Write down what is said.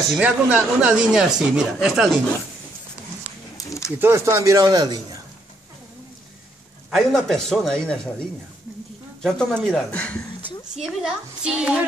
Si me hago una línea así, mira, esta línea. Y todos están mirando una línea. Hay una persona ahí en esa línea. Ya están mirando. Sí, es verdad. Sí.